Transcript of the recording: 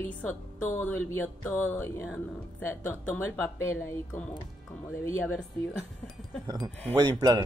Hizo todo, él vio todo, ya no. O sea, tomó el papel ahí como debería haber sido. Un wedding planner.